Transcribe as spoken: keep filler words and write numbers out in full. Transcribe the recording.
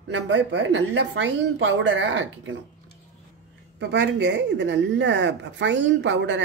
நம்ம இப்போ நல்லா ஃபைன் பவுடராக ஆக்கிக்கணும். இப்போ பாருங்கள், இது நல்லா ஃபைன் பவுடராக.